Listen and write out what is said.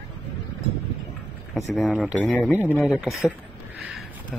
Así tiene algo entretenido. Mira, tiene varios cassettes.